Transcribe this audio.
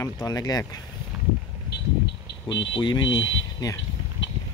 ำตอนแรกๆ ฝุ่นปุ๋ยไม่มีเนี่ย